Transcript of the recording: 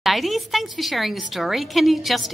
Ladies, thanks for sharing your story. Can you just